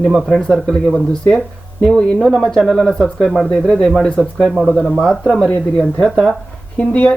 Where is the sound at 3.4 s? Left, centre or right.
Centre.